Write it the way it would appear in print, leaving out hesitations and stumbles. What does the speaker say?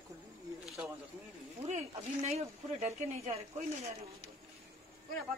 पूरे अभी नहीं, पूरे डर के नहीं जा रहे, कोई नहीं जा रहे वहाँ पर। पूरा।